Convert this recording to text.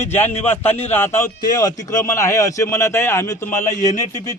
ज्या निवासस्थानी राहत आहोत ते अतिक्रमण आहे असे म्हणत आहे. आम्ही तुम्हाला NATP.